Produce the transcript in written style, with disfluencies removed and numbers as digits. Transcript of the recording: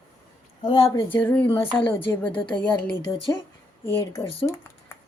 હવે આપણે જરૂરી મસાલો જે બધો તૈયાર લીધો છે એ એડ કરશું.